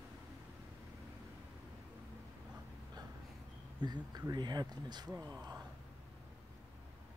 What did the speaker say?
We can create happiness for all.